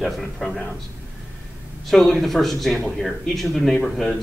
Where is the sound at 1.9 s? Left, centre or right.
Centre.